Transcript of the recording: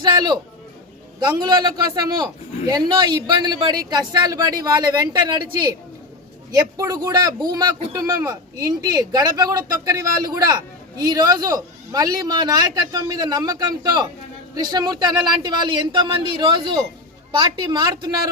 సంవత్సరాలు గంగులోల కోసము ఎన్నో ఇబ్బందులు పడి, కష్టాలు పడి, వాళ్ళ వెంట నడిచి ఎప్పుడు కూడా భూమా కుటుంబం ఇంటి గడప కూడా తొక్కని వాళ్ళు కూడా ఈ రోజు మళ్ళీ మా నాయకత్వం మీద నమ్మకంతో కృష్ణమూర్తి అన్న లాంటి వాళ్ళు ఎంతో మంది ఈ రోజు పార్టీ మారుతున్నారు.